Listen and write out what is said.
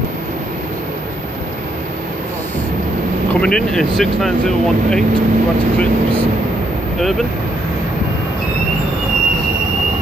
Coming in is 69018 Eclipse Urban.